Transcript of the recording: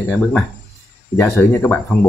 Cái bước này, giả sử như các bạn phân bổ.